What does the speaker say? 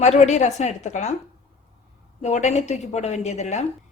மறுபடியும் ரசம் எடுத்துக்கலாம். இதை உடனே தூக்கி போட வேண்டியதில்லை.